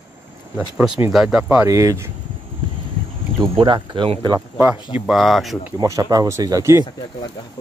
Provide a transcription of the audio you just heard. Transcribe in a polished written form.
Nas proximidades da parede do buracão, pela parte de baixo aqui. Vou mostrar pra vocês aqui.